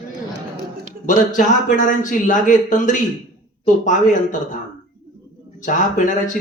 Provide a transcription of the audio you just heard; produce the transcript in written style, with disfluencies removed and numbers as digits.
बरं, चहा पिणाऱ्यांची लागे तंद्री, तो पावे अंतर्धान. चहा पिणाऱ्याची.